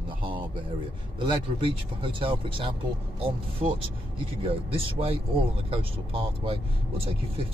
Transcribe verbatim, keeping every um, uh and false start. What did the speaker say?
The Havre area. The Ledra Beach Hotel, for example, on foot. You can go this way or on the coastal pathway. It will take you fifteen.